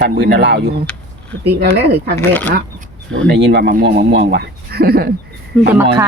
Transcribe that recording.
ท่านบืนลาวอยู่ ปกติแล้วแหละ คือครั้งแรกเนาะ ได้ยินว่าหมากม่วง หมากม่วงว่ะ มีแต่มะข